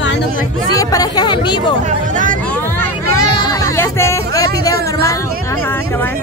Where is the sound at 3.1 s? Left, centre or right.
Centre.